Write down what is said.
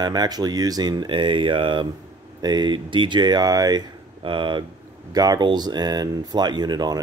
I'm actually using a DJI goggles and flight unit on it.